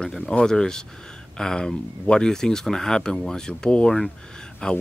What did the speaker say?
Than others? What do you think is going to happen once you're born?